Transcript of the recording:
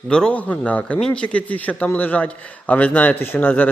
Дорогу, на камінчики ті, що там лежать. А ви знаєте, що у нас зараз.